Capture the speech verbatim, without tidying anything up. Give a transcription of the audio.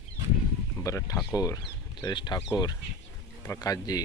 Bharat Thakor, Jayesh Thakor, Prakashji.